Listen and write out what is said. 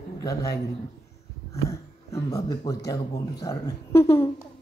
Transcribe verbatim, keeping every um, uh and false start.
पूजा लाग रही। हाँ, हम बाबे पोत्या को फोटो तारना।